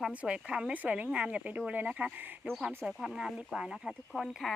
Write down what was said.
ความสวยความไม่สวยไม่งามอย่าไปดูเลยนะคะ ดูความสวยความงามดีกว่านะคะ ทุกคนค่ะ